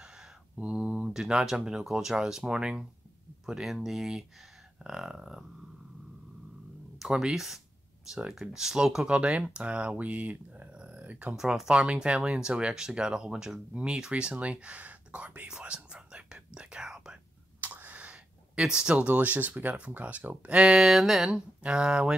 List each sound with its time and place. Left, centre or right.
0.6 s speech: centre
7.0 s speech: centre; by 11.3 s right
11.3 s speech: centre
15.6 s whispering: centre
17.6 s a sound: right
18.6 s speech: centre
19.0 s speech: right
20.8 s speech: centre
21.3 s speech: centre